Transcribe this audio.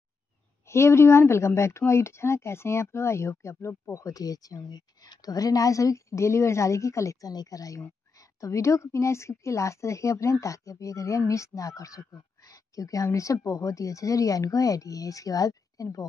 Hey everyone, welcome back to my YouTube channel. कैसे हैं आप लोग? I hope कि आप लोग बहुत ही अच्छे होंगे। तो फ्रेंड आज सभी डेली वेयर साड़ी की कलेक्शन लेकर आई हूँ। तो वीडियो को बिना स्किप के लास्ट तक देखिएगा फ्रेंड, ताकि आप ये करिए मिस ना कर सको, क्योंकि हमने इसे बहुत ही अच्छे से डिजाइन को ऐड किया है। इसके बाद फ्रेंड।